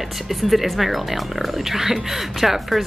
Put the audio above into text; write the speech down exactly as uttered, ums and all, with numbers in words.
Since it is my real nail, I'm gonna really try to preserve.